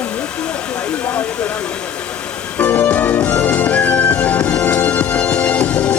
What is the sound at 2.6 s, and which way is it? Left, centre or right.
Music, left.